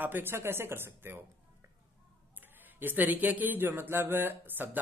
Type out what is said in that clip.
अपेक्षा कैसे कर सकते हो? इस तरीके की जो मतलब शब्द।